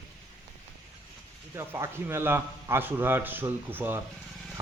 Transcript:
এটা পাখি মেলা, আশুরহাট, শৈলকুপা।